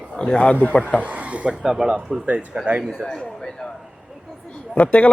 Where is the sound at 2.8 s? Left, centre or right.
Centre.